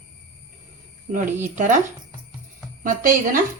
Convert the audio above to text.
ನೋಡಿ, ಈ ಥರ. ಮತ್ತು ಇದನ್ನು.